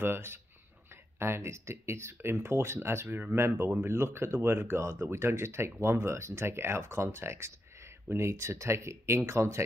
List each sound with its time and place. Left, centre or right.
0.0 s speech: right
3.2 s speech: right
3.4 s speech: right